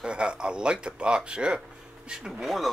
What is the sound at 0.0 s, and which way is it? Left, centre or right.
Speech, centre.